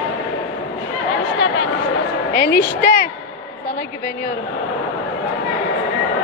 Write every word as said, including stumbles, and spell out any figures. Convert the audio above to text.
Enişte ben işte. Enişte. Sana güveniyorum.